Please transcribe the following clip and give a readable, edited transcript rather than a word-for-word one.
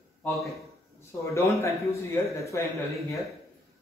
Okay, so don't confuse here, that's why I am telling here.